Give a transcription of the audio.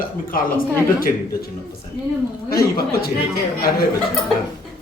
మీ కాళ్ళు వస్తాయి. ఇటు వచ్చేయండి, ఇటు వచ్చేయండి ఒక్కసారి. ఈ పక్క వచ్చేయండి, అటువైపు వచ్చేయండి.